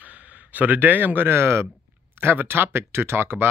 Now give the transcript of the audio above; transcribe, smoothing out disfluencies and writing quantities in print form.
So today I'm going to have a topic to talk about.